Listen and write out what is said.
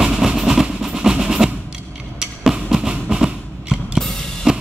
(no speech)